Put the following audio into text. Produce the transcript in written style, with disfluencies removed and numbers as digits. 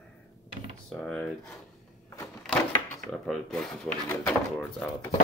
Side. So that probably plugs into one of the USB ports. I'll have to